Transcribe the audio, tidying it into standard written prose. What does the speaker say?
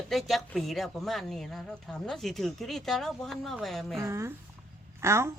ได้จักปีแล้วประมาณนี้นะเราถามแล้วสิถืออยู่ดิแต่เราบ่ทันมาแวแม่ เอา